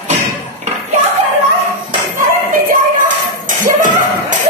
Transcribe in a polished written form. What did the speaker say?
क्या कर रहा है? नरक में जाएगा। शिवा।